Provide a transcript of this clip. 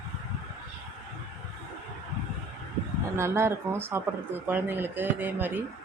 நல்லாயிருக்கும் சாப்பிட்றதுக்கு குழந்தைங்களுக்கு. இதே மாதிரி.